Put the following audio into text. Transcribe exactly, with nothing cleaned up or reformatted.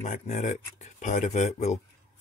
Magnetic part of it will